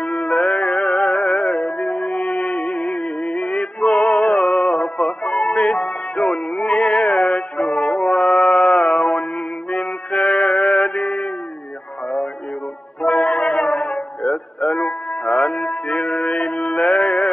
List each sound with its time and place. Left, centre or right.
0.0 s music: left
13.1 s brass instrument: left
13.7 s music: left
14.2 s music: centre
14.7 s music: left